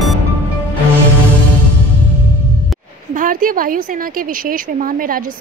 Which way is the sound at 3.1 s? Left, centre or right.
Right.